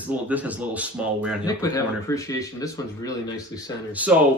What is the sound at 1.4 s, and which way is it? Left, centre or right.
Speech, centre.